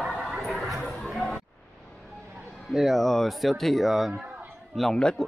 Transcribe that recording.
Đây là ở siêu thị lòng đất.